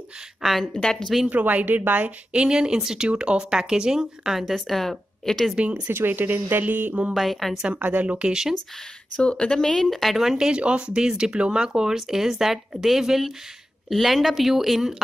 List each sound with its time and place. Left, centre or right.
0.4 s a woman's voice: centre
0.7 s speech: centre
1.3 s speech: right
2.3 s speech: right
4.3 s a woman's voice: centre
5.9 s speech: right
7.2 s a woman's voice: centre
7.8 s speech: right
8.3 s speech: centre
9.2 s speech: left; by 10.3 s centre
10.3 s a woman's voice: centre